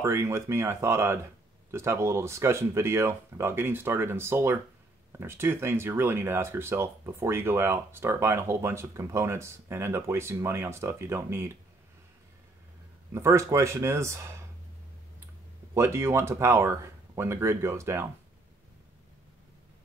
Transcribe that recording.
Cooperating with me, I thought I'd just have a little discussion video about getting started in solar. And there's two things you really need to ask yourself before you go out, start buying a whole bunch of components, and end up wasting money on stuff you don't need. And the first question is, what do you want to power when the grid goes down?